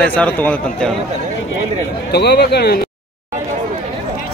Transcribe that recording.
5,000 ತೊಗೊಂಡಂತೆ. ತಗೋಬೇಕಣ್ಣ.